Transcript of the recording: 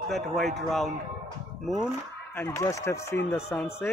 That white round moon, and just have seen the sunset.